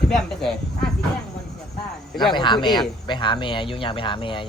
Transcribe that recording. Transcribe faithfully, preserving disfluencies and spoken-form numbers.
ไอ้แบมไปใส่ ตาสีแดงบนเสียตา ไปหาแม่ไปหาแม่อยู่ยางไปหาแม่